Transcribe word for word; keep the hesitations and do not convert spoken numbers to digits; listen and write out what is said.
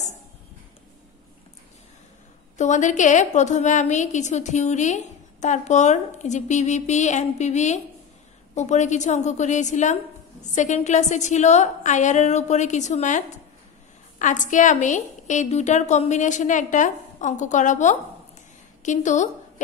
তোমাদেরকে প্রথমে আমি কিছু থিওরি, তারপর এই যে পিভিপি, এনপিভি উপরে কিছু অঙ্ক করিয়েছিলাম। সেকেন্ড ক্লাসে ছিল আইআর এর উপরে কিছু ম্যাথ। আজকে আমি এই দুইটার কম্বিনেশনে একটা অঙ্ক করাবো, কিন্তু।